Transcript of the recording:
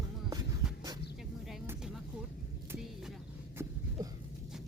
มื้อจักมื้อใดมึงสิมาขุดสิล่ะ.